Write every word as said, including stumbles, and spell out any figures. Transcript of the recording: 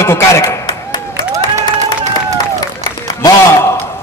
कार्यक्रम। म।